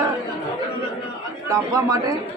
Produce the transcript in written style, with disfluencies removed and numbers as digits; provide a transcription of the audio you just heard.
ડાબવા માટે.